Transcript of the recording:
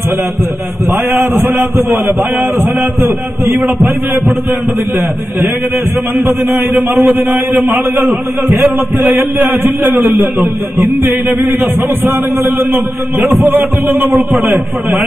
സ്വലാത്ത്, ബായാറ് സ്വലാത്ത് പോലെ ബായാറ് സ്വലാത്ത് ഇവിടെ പരിചയപ്പെടുത്തേണ്ടതില്ല. ഏകദേശം 50,000 60,000 ആളുകൾ കേരളത്തിലെ എല്ലാ ജില്ലകളിൽ നിന്നും ഇന്ത്യയിലെ വിവിധ സംസ്ഥാനങ്ങളിൽ നിന്നും ഗൾഫ് നാട്ടിൽ നിന്നും ഉൾപ്പെടെ.